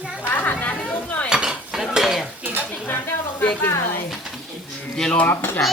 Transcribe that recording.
ป้าหาน้ำให้ลูกหน่อย แล้วเจ เจเก่งอะไร เจรอรับทุกอย่าง